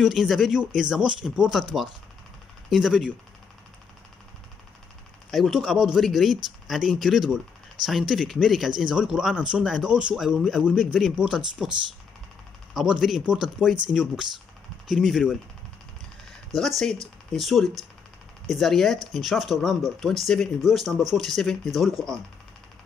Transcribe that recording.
In the video is the most important part in the video. I will talk about very great and incredible scientific miracles in the Holy Quran and Sunnah, and also I will make very important spots about very important points in your books. Hear me very well. The God said in Surah Al-Dhariyat in chapter number 27 in verse number 47 in the Holy Quran.